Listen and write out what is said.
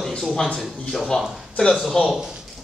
底数换成1的话，这个时候。